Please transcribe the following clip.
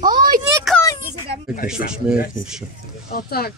Oj, nie konik! Uśmiechnij się, uśmiechnij się. O tak.